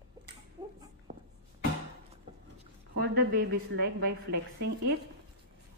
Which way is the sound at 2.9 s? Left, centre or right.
Right.